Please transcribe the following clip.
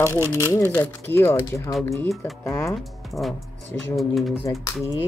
Rolinhos aqui, ó, de raulita, tá? Ó, esses rolinhos aqui.